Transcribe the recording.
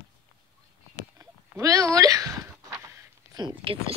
Rude. Get this.